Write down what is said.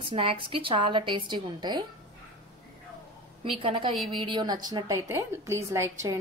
స్నాక్స్కి చాలా టేస్టీగా ఉంటాయి. మీకు కనుక ఈ వీడియో నచ్చినట్టయితే ప్లీజ్ లైక్ చేయండి.